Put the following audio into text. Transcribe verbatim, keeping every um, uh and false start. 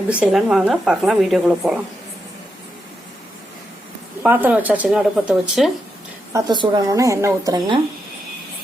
எப்படி செய்யலான்னு வாங்க பார்க்கலாம், வீடியோக்குள்ளே போகலாம். பாத்திரம் வச்சாச்சுங்க. அடுப்பத்தை வச்சு பாத்திரம் சூடானோடனே எண்ணெய் ஊற்றுறேங்க.